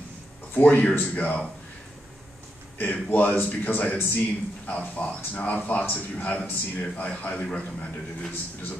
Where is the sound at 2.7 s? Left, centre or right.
Left.